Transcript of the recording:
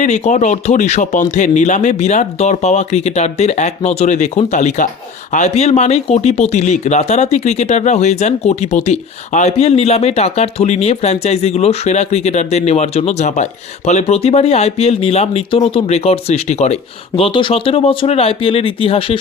Record অর্থ ঋষভ পন্থের নিলামে বিরাট দর পাওয়া ক্রিকেটারদের এক নজরে দেখুন তালিকা। আইপিএল মানেই কোটিপতি লিগ, রাতারাতি ক্রিকেটাররা হয়ে যান কোটিপতি। আইপিএল নিলামে টাকার থলি নিয়ে ফ্র্যাঞ্চাইজিগুলো সেরা ক্রিকেটারদের নেওয়ার জন্য ঝাঁপায়। ফলে প্রতিবারই আইপিএল নিলাম নিত্য নতুন রেকর্ড সৃষ্টি করে। গত 17 বছরের আইপিএলের ইতিহাসে।